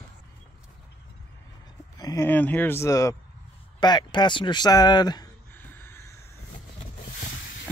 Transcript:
And here's the back passenger side.